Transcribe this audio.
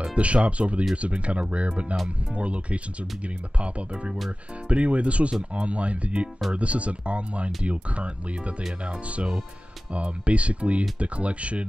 The shops over the years have been kind of rare, but now more locations are beginning to pop up everywhere. But anyway, this was an online this is an online deal currently that they announced. So basically, the collection.